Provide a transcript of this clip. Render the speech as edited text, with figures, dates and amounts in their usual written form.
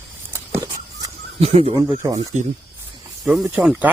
โดนไปช่อนกิน โดนไปช่อนกัด